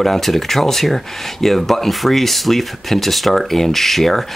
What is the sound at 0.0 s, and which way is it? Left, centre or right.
Speech, centre.